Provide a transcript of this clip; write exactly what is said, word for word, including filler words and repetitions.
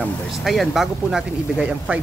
Numbers. Ayan, bago po natin ibigay ang five.